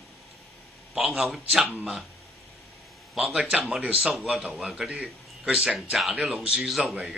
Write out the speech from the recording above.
綁口針啊，綁個針喺條鬚嗰度啊，嗰啲佢成紮啲老鼠鬚嚟。